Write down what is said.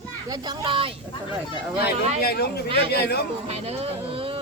เหลือ 200 เท่าไหร่ก็เอาไว้ ใหญ่ล้ม ใหญ่ล้มอยู่พี่ ใหญ่ล้ม ให้เด้อ